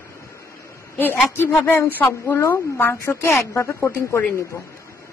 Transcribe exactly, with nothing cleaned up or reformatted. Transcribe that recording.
এই একইভাবে আমি সবগুলো মাংসকে একভাবে কোটিং করে নিব।